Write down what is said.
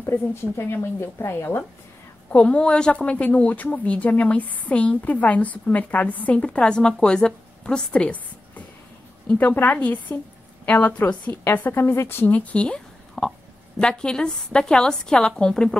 Presentinho que a minha mãe deu pra ela. Como eu já comentei no último vídeo, a minha mãe sempre vai no supermercado e sempre traz uma coisa pros três. Então, pra Alice, ela trouxe essa camisetinha aqui, ó, daquelas que ela compra em